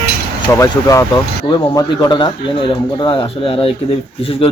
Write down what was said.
সবাই শোকাহত। খুবই মর্মান্তিক ঘটনা। এখানে এরকম ঘটনা আসলে আর বিশেষ করে।